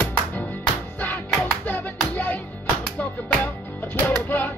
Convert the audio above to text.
Psycho 78. I'm talking about a 12 o'clock.